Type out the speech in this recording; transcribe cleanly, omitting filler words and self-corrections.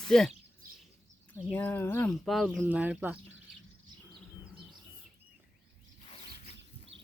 Anam bal bunlar bal.